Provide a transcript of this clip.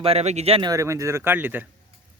बऱ्यापैकी जानेवारीमध्ये जर काढली तर.